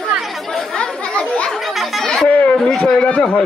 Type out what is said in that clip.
ও miss হয়ে গেছে, হয়।